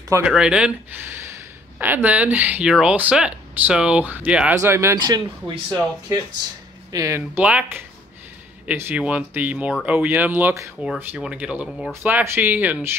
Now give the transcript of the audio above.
Plug it right in, and then you're all set. So yeah, as I mentioned, we sell kits in black if you want the more OEM look, or if you want to get a little more flashy and